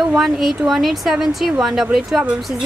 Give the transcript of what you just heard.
01818731882। আবার বলছি।